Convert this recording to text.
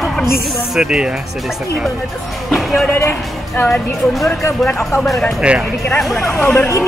Pedih banget. Sedih ya, sedih sekali. Banget. Terus ya udah deh, diundur ke bulan Oktober kan. Iya. Dikira bulan Oktober ini.